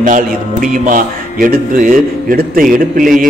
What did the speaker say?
என்னால் இது முடியுமா என்று எடுத்த எடுப்பிலேயே.